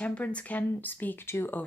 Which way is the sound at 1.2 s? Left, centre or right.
Left.